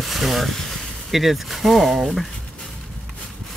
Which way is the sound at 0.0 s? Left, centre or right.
Centre.